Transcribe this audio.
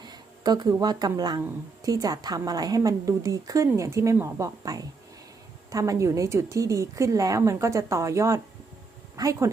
ก็คือว่ากำลังที่จะทำอะไรให้มันดูดีขึ้นอย่างที่แม่หมอบอกไป ถ้ามันอยู่ในจุดที่ดีขึ้นแล้วมันก็จะต่อยอด ให้คน